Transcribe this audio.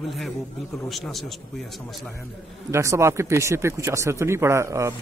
है वो बिल्कुल रोशनास है, उसमें कोई ऐसा मसला है नहीं। डॉक्टर साहब, आपके पेशे पे कुछ असर तो नहीं पड़ा?